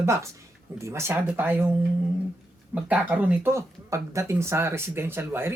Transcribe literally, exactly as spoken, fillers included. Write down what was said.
Box. Hindi masyado tayong magkakaroon nito pagdating sa residential wiring.